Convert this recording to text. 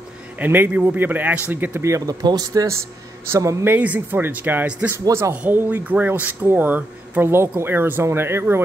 And maybe we'll be able to actually get to be able to post this. Some amazing footage, guys. This was a holy grail score for local Arizona. It really